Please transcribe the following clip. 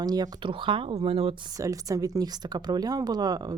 Ніяк труха. У мене от з олівцем від NYX така проблема була.